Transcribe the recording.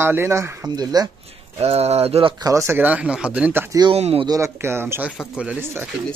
علينا الحمد لله. دولك خلاص يا جدعان إحنا محضرين تحتيهم، ودولك مش عارف فك ولا لسه، أكيد لسه.